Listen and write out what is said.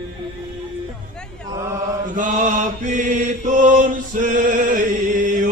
Αγαπητόν σε.